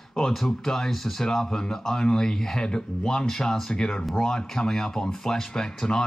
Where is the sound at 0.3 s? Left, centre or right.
Centre.